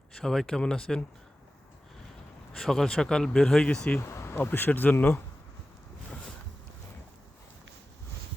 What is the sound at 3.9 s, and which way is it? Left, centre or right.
Speech, left.